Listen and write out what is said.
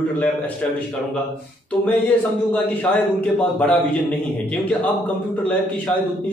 Lab establish करूंगा, तो मैं ये समझूंगा कि शायद उनके पास बड़ा विजन नहीं है, क्योंकि अब कंप्यूटर लैब की शायद उतनी।